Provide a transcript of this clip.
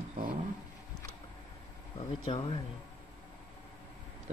Khó. Có cái chó này.